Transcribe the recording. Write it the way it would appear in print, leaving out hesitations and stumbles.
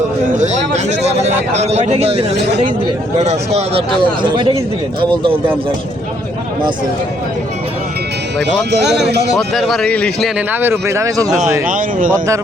কয়টা কেজি দিবেন? কয়টা কেজি দিবেন? বেটা 6000 টাকা। কয়টা কেজি দিবেন? আবল তাবল দাম চাস মাছে। ভাই, পদ্মার পাড়ে ইলিশ নিয়ে নামের উপরে দামে চলতেছে পদ্মার।